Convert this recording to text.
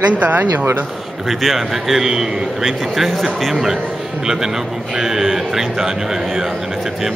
30 años, ¿verdad? Efectivamente, el 23 de septiembre el Ateneo cumple 30 años de vida. En este tiempo.